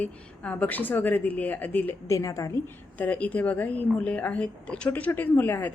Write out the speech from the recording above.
बक्षीस वगैरे देण्यात आली. तर इथे बघा, ही मुले आहेत, छोटी छोटीच मुले आहेत.